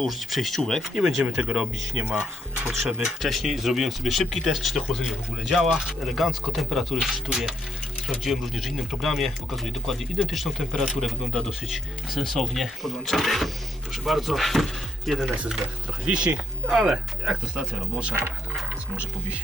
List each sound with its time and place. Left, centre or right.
0.0 s speech: centre
1.4 s speech: centre
2.7 s speech: centre
7.3 s speech: centre
8.2 s speech: centre
16.1 s speech: centre
18.1 s speech: right